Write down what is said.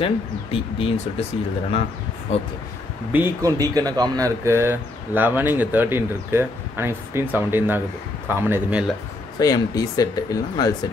D டின்னு சொல்லிட்டு C எழுதுறேன்னா okay. பிக்கும் டிக்கு என்ன காமனாக இருக்குது? 11, இங்கே 13 இருக்குது. ஆனால் இங்கே 15 17 தான் இருக்குது. காமன் எதுவுமே இல்லை. So empty set இல்லைனா நல் செட்.